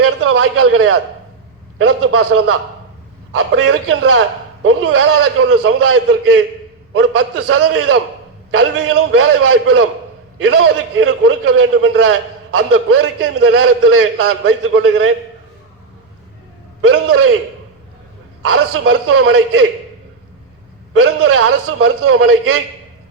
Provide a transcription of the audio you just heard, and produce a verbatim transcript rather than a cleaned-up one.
இடத்துல வாய்க்கால் கிடையாது, கிணத்து பாசனம் தான். அப்படி இருக்கின்ற கொங்கு வேளாள கவுண்டர் சமுதாயத்திற்கு ஒரு பத்து சதவீதம் கல்வியிலும் வேலை வாய்ப்பிலும் இடஒதுக்கீடு கொடுக்க வேண்டும் என்ற அந்த கோரிக்கை இந்த நேரத்திலே நான் வைத்துக் கொள்ளுகிறேன். பெருந்துறை அரசு மருத்துவமனைக்கு பெருந்துறை அரசு மருத்துவமனைக்கு.